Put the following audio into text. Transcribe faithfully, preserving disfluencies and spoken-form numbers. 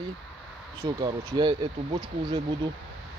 Все, короче, я эту бочку уже буду.